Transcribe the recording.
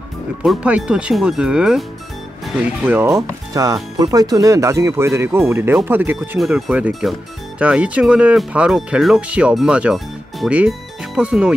볼파이톤 친구들도 있고요. 자, 볼파이톤은 나중에 보여드리고 우리 레오파드 게코 친구들 보여드릴게요. 자, 이 친구는 바로 갤럭시 엄마죠. 우리 슈퍼스노우.